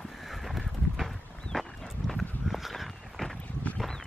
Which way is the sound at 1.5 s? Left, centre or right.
Centre.